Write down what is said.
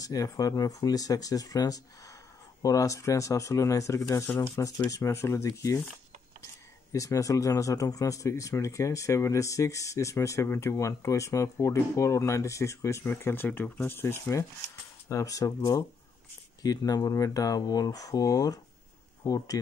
FR में fully success friends. और आज फ्रेंड्स आप सब लोग नए के देना चाहता हूँ फ्रेंड्स। तो इसमें आप सब लोग देखिए, इसमें आप सब लोग जाना चाहता हूँ फ्रेंड्स। तो इसमें देखिए 76, इसमें 71, तो इसमें 44 और 96 को इसमें खेल सकते हो फ्रेंड्स। तो इसमें आप सब लोग हिट नंबर में 44 40।